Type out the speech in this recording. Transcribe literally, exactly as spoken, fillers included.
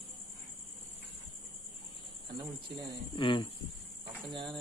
എന്നെ വിളിച്ചില്ലേ? ഉം. അപ്പൊ ഞാൻ.